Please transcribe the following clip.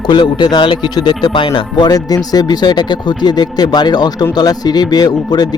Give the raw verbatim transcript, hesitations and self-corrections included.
খুলে উঠে দাঁড়ালে কিছু দেখতে পায় না। পরের দিন সে বিষয়টাকে খতিয়ে দেখতে বাড়ির অষ্টম তলার সিঁড়ি বেয়ে উপরের দিকে।